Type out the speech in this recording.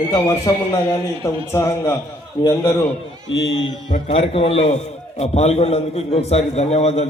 ఎంత వర్షం ఉన్నా కానీ ఇంత ఉత్సాహంగా మీ అందరూ ఈ కార్యక్రమంలో పాల్గొన్నందుకు ఇంకొకసారి ధన్యవాదాలు.